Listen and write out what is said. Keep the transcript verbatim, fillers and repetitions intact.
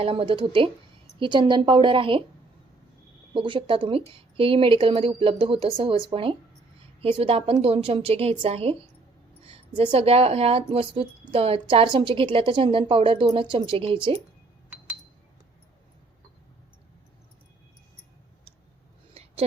मदत होते. ही चंदन पावडर आहे, बघू शकता तुम्ही, हेही मेडिकलमध्ये उपलब्ध होतं सहजपणे. हे सुद्धा आपण दोन चमचे घ्यायचं आहे. जर सगळ्या ह्या वस्तू चार चमचे घेतल्या तर चंदन पावडर दोनच चमचे घ्यायचे.